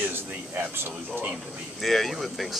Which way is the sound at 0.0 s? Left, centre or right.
Right.